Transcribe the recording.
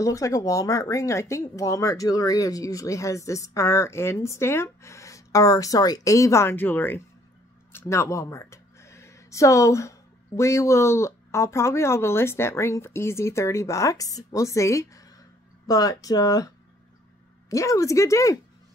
It looks like a Walmart ring. I think Walmart jewelry usually has this RN stamp. Or, sorry, Avon jewelry. Not Walmart. So, I'll probably be able to list that ring for easy 30 bucks. We'll see. But, yeah, it was a good day.